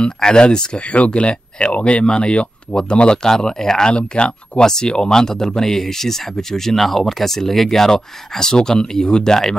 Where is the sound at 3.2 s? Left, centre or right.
Centre.